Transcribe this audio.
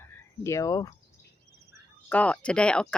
เดี๋ยว ก็จะได้เอากลับ